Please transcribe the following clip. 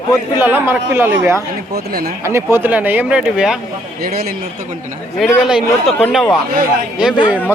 పోతు పిల్లలా, మరక పిల్లలు ఇవా? అన్ని పోతులేనా. అన్ని పోతులేనా? ఏం రేటు ఇవా? 7,200తో కొంటున్నా. 7,200తో కొన్నావా? ఏవి?